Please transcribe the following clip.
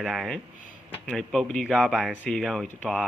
ကြရင်ပုဂ္ဂလိကပိုင်ဆေးခန်းကိုသွား။